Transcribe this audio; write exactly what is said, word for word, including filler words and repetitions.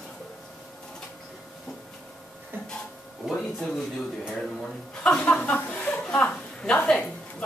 What do you typically do with your hair in the morning? Nothing.